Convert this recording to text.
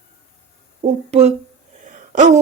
ഉപ്പ്. ആ.